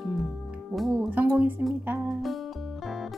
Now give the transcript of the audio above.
오, 성공했습니다.